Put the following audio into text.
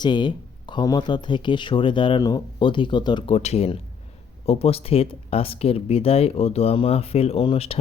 চেয়ে ক্ষমতা থেকে সরে দাঁড়ানো অধিকতর কঠিন। উপস্থিত আজকের বিদায় ও দোয়া মাহফিল অনুষ্ঠান।